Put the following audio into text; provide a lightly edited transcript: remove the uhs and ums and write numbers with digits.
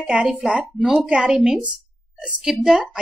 Carry flag. No carry means skip the